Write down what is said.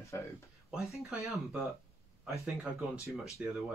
Well, I think I am, but I think I've gone too much the other way.